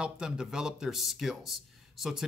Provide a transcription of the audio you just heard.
Help them develop their skills. So